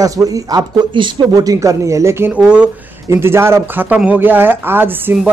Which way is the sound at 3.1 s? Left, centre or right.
Right.